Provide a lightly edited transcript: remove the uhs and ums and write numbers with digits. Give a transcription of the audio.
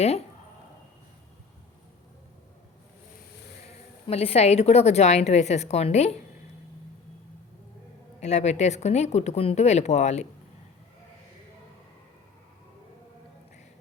మళ్ళీ సైడ్ కూడా ఒక జాయింట్ వేసేసుకోండి. ఇలా పెట్టేసుకుని కుట్టుకుంటూ వెళ్ళిపోవాలి.